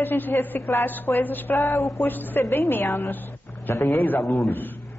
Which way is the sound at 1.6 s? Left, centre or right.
Left.